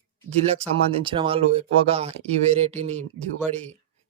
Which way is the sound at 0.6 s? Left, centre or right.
Centre.